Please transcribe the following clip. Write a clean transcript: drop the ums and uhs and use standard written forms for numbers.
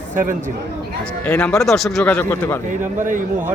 70। এই নাম্বারে দর্শক যোগাযোগ করতে পারবে। এই নাম্বারে ইমো।